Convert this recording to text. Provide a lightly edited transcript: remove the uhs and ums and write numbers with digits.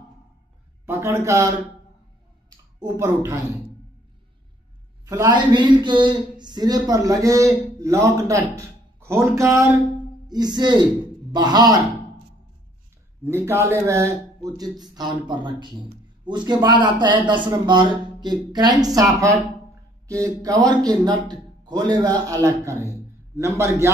पकड़कर ऊपर उठाएं। फ्लाई व्हील के सिरे पर लगे लॉक नट खोलकर इसे बाहर निकाले व उचित स्थान पर रखें। उसके बाद आता है 10 नंबर के क्रैंक शाफ्ट के कवर के नट खोले व अलग करें। नंबर 11।